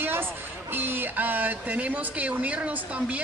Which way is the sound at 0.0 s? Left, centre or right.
Right.